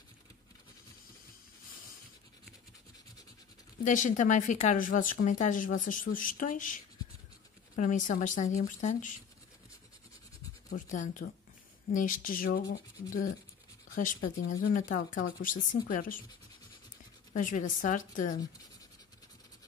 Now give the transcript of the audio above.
Deixem também ficar os vossos comentários, as vossas sugestões. Para mim são bastante importantes. Portanto, neste jogo de raspadinha do Natal, que ela custa 5 euros. Vamos ver a sorte.